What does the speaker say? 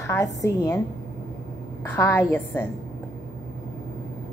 Hyacinth. Hyacinth.